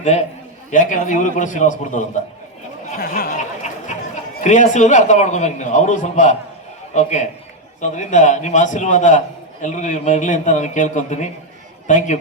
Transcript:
ಇದೆ. ಯಾಕೆಂದ್ರೆ ಇವರು ಕೂಡ ಶ್ರೀನಿವಾಸಪುರದವರು ಅಂತ ಕ್ರಿಯಾಶೀಲರು ಅರ್ಥ ಮಾಡ್ಕೋಬೇಕು ನೀವು. ಅವರು ಸ್ವಲ್ಪ ಓಕೆ. ಸೊ ಅದರಿಂದ ನಿಮ್ಮ ಆಶೀರ್ವಾದ ಎಲ್ರಿಗೂ ಇರಲಿ ಅಂತ ನಾನು ಕೇಳ್ಕೊಂತೀನಿ. Thank you.